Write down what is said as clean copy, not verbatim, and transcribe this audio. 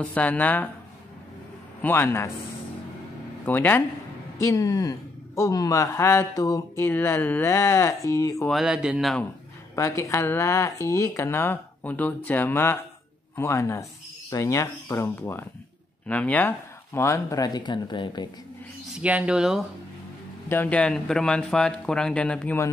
Musanna muannas. Kemudian in ummahatuhum illallai waladnahum. Pakai allai karena untuk jamak muannas, banyak perempuan. Nah ya, mohon perhatikan baik-baik. Sekian dulu. Mudah-mudahan bermanfaat. Kurang dan lebih mohon.